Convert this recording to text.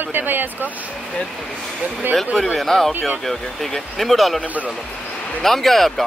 बोलते हैं भैया इसको? भेलपुरी भी है ना? Okay okay okay, ठीक है। नींबू डालो, नींबू डालो। नाम क्या है आपका?